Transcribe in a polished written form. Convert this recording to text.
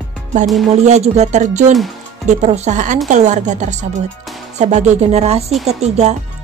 Bani Mulia juga terjun di perusahaan keluarga tersebut sebagai generasi ketiga.